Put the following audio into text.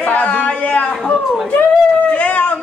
Yeah.